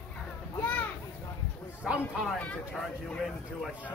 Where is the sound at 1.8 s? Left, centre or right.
Centre.